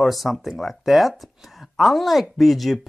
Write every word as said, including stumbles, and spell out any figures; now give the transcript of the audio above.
Or something like that. Unlike B G P,